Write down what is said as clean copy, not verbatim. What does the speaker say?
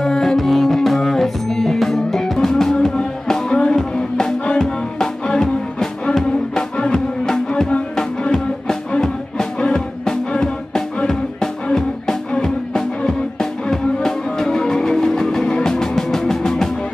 Burning my skin.